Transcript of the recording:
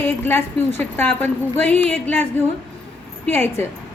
एक ग्लास पिऊ शकता आपण, उगंही एक ग्लास घेऊन प्यायचं.